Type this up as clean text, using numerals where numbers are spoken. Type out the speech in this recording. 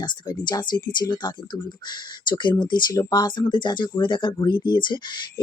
আসতে পারিনি। যা স্মৃতি ছিল তা কিন্তু শুধু চোখের মধ্যেই ছিল। বাস আমাদের যা যা ঘুরে দেখার ঘুরিয়ে দিয়েছে।